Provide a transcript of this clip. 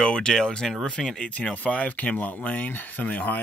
Go with J. Alexander Roofing at 1805 Camelot Lane, Findlay, Ohio.